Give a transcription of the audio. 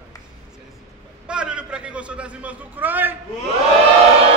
Barulho pra quem gostou das rimas do Croy.